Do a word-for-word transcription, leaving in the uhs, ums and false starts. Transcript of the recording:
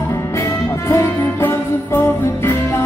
I think it was the fourth of July.